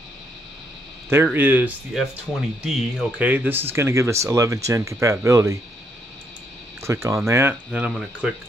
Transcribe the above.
There is the F20D. Okay, this is going to give us 11th gen compatibility. Click on that. Then I'm going to click